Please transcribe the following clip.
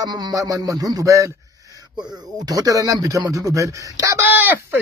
Mandundubele, udokotela Nambitha Mandundubele, kebefe.